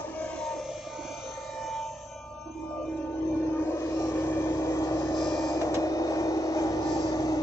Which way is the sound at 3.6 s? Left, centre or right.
Left.